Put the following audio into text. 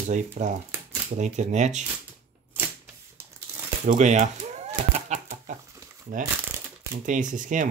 Aí pela internet pra eu ganhar, né? Não tem esse esquema?